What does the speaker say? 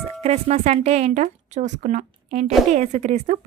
Christmas అంటే ఏంటో చూసుకున్నాం. ఏంటంటే యేసుక్రీస్తు.